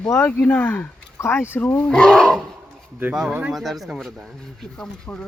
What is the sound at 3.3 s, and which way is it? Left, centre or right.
Speech, centre.